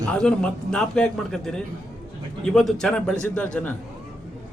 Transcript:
ಅದನ್ನು ಮತ್ತೆ ಜ್ಞಾಪಕ ಯಾಕೆ ಮಾಡ್ಕೊತೀರಿ? ಇವತ್ತು ಚೆನ್ನಾಗಿ ಬೆಳೆಸಿದ್ದಾರೆ ಜನ.